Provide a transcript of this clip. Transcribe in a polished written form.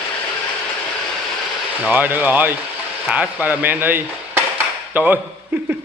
Rồi, được rồi. Thả Spider-Man đi. Trời ơi.